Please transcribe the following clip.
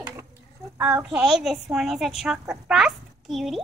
Okay, this one is a chocolate frost cutie.